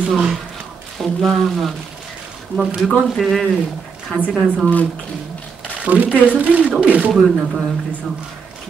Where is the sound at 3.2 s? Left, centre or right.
Centre.